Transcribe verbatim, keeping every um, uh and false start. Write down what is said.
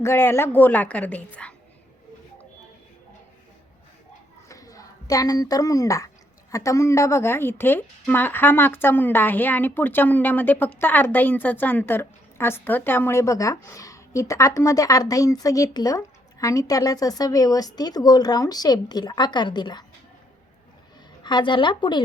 गळ्याला गोल आकार द्यायचा. त्यानंतर मुंडा. आता मुंडा बघा, इथे मा हा मागचा मुंडा आहे आणि पुढच्या मुंड्यामध्ये फक्त अर्धा इंचाचं अंतर असतं, त्यामुळे बघा इथं आतमध्ये अर्धा इंच घेतलं आणि त्यालाच असं व्यवस्थित गोल राऊंड शेप दिला, आकार दिला. हा झाला पुढील.